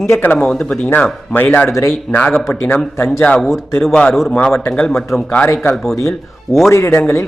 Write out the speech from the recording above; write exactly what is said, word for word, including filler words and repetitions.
திங்கட்கிழமை வந்து பார்த்தீங்கன்னா மயிலாடுதுறை, நாகப்பட்டினம், தஞ்சாவூர், திருவாரூர் மாவட்டங்கள் மற்றும் காரைக்கால் பகுதியில் ஓரிரு இடங்களில்.